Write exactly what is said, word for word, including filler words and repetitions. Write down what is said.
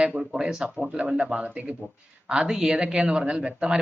കുറേ സപ്പോർട്ട് ലെവലിന്റെ ഭാഗത്തേക്ക് പോകും. അത് ഏതൊക്കെയെന്ന് പറഞ്ഞാൽ വ്യക്തമായി.